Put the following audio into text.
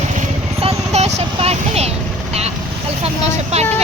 സന്തോഷപ്പാട്ട് വേണ്ട, അല്ല, സന്തോഷപ്പാട്ട്.